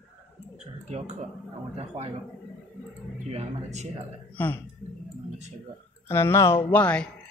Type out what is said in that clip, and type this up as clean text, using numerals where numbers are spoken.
这是雕刻，然后再画一个圆，把它切下来，弄个切割。 And now why?